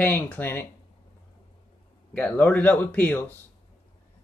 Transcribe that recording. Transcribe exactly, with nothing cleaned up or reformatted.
Pain clinic. Got loaded up with pills.